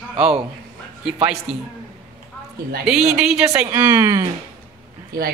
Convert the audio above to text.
Oh, he feisty. He like Did he just say, mmm? He like.